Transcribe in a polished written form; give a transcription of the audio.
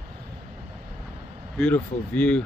Beautiful view.